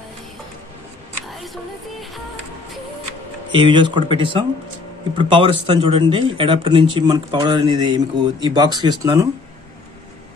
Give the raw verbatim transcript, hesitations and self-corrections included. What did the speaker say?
ఏ visuals కూడా పెట్టేసాం. ఇప్పుడు పవర్ ఇస్తాను చూడండి. అడాప్టర్ నుంచి మనకి పవర్ అనేది మీకు ఈ బాక్స్ ఇస్తున్నాను.